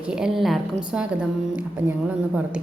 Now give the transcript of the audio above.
എല്ലാവർക്കും സ്വാഗതം. അപ്പം ഞങ്ങളൊന്ന് പുറത്തേക്ക്.